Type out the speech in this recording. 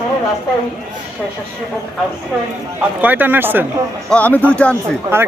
কয়টা নাচছেন? ও, আমি দুইটা আনছি। আর।